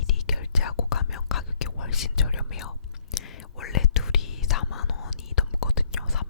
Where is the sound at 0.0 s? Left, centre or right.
Left.